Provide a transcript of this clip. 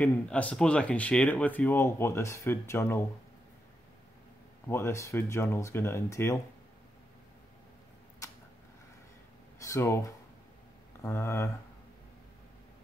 I suppose I can share it with you all what this food journal is going to entail. So,